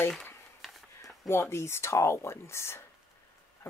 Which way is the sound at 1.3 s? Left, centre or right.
Left.